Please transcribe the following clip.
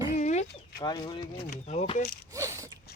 કાળી હોળી કેમ? ઓકે.